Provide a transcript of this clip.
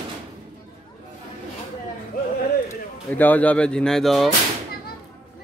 এটাও যাবে ঝিনাইদহ।